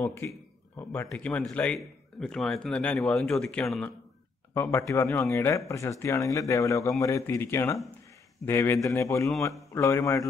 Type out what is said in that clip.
നോക്കി. ഭട്ടിക്ക് മനസ്സിലായി വിക്രമാദിത്യൻ തന്നെ അനുവാദം ചോദിക്കുകയാണെന്ന്. അപ്പോൾ ഭട്ടി പറഞ്ഞു, അങ്ങയുടെ പ്രശസ്തിയാണെങ്കിൽ ദേവലോകം വരെ എത്തിയിരിക്കുകയാണ്. ദേവേന്ദ്രനെ പോലും ഉള്ളവരുമായിട്ടുള്ള